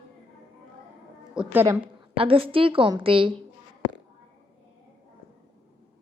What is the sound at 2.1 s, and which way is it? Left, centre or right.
A woman's voice, right.